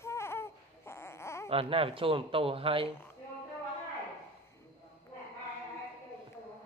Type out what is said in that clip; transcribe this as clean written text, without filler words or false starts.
អស់ណាចូលម៉ូតូហើយ។